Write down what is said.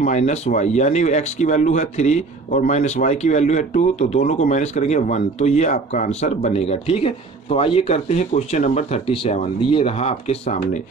Minus Y, यानी x की value है 3 और माइनस वाई की वैल्यू है 2, तो दोनों को माइनस करेंगे 1, तो ये आपका आंसर बनेगा। ठीक है, तो आइए करते हैं क्वेश्चन नंबर 37। ये रहा आपके सामने।